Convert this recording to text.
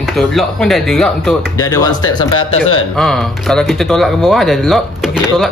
Untuk lock pun dia ada lock untuk. Dia ada one step sampai atas kan? Ha, kalau kita tolak ke bawah dia ada lock, kalau kita tolak.